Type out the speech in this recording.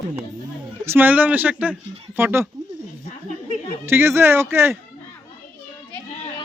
Smile দাও বেশ একটা ফটো। ঠিক আছে, ওকে।